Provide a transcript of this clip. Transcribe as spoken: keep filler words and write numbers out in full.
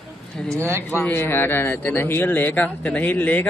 Det her, den er, den er helt lækker. Den er helt lækker.